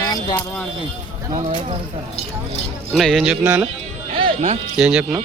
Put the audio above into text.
అన్న, ఏం చెప్పినా అన్న? ఏం చెప్పినా?